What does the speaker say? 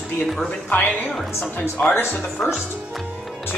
To be an urban pioneer, and sometimes artists are the first to